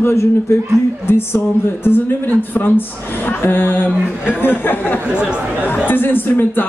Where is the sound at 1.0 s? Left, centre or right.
Left.